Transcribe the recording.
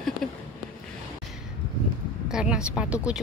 Karena sepatuku